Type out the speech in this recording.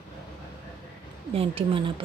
yang dimana.